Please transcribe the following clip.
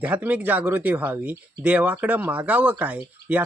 आध्यात्मिक जागृती व्हावी, देवाकडं मागावं काय या.